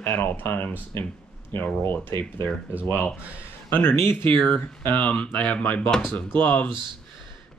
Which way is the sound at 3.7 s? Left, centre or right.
Left.